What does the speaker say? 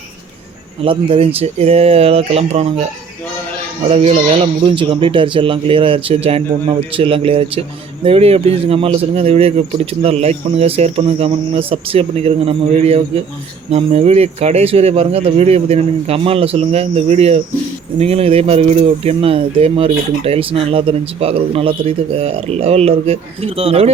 நல்லா தான் தெரிஞ்சிச்சு. இதே கிளம்புறோம் நாங்கள். அதான் வேலை முடிஞ்சிச்சு, கம்ப்ளீட் ஆயிடுச்சு, எல்லாம் கிளியர் ஆயிடுச்சு. ஜாயின் பண்ணால் வச்சு எல்லாம் கிளியர் ஆயிடுச்சு. இந்த வீடியோ எப்படி கமெண்ட்டில் சொல்லுங்கள். இந்த வீடியோக்கு பிடிச்சிருந்தா லைக் பண்ணுங்கள், ஷேர் பண்ணுங்கள், கமெண்ட் பண்ணுங்கள், சப்ஸ்கிரைப் பண்ணிக்கிறங்க நம்ம வீடியோவுக்கு. நம்ம வீடியோ கடைசி வரையும் பாருங்கள். அந்த வீடியோ பற்றி நீங்கள் கமெண்ட்டில் சொல்லுங்கள். இந்த வீடியோ நீங்களும் இதே மாதிரி வீடு ஓட்டிங்கன்னா இதே மாதிரி ஓட்டுங்க. டைல்ஸ்னால் நல்லா தெரிஞ்சு, பார்க்குறதுக்கு நல்லா தெரியுது, வேறு லெவலில் இருக்குது இந்த வீடியோ.